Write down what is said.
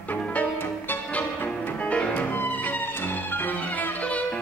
(no speech)